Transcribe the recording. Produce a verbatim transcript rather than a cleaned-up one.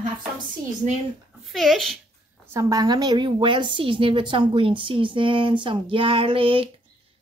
I have some seasoning fish, some Bangamary well seasoned with some green seasoning, some garlic,